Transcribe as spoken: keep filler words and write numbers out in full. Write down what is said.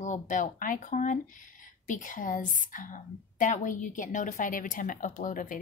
Little bell icon, because um, that way you get notified every time I upload a video.